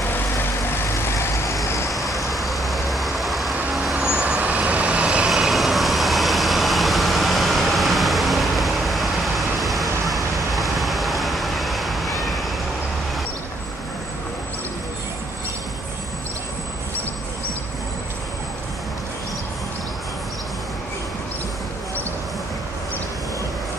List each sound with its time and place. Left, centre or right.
0.0 s vehicle: left
1.9 s vehicle: centre
3.9 s vehicle: centre
5.3 s vehicle: centre